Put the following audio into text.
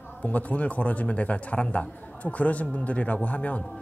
뭔가 돈을 걸어주면 내가 잘한다, 좀 그러신 분들이라고 하면.